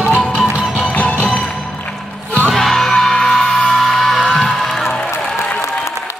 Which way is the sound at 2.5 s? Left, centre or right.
Centre.